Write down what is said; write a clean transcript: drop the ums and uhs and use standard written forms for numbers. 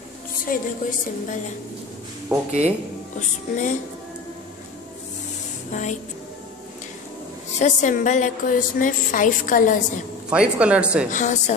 Sir इधर कोई symbol है। ओके। उसमें 5 सर सिंबल है कोई, उसमें 5 कलर्स हैं। 5 कलर्स हैं? हाँ सर।